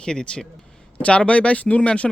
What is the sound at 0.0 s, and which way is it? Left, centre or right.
Speech, left.